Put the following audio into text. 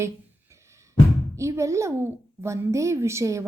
ಇವೆಲ್ಲವೂ ಒಂದೇ ವಿಷಯವನ್ನು.